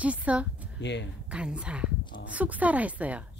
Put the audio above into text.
지서, 예. 간사, 숙사라 했어요.